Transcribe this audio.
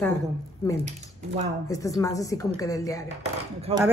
Perdón, menos. Wow. Este es más así como que del diario. A ver.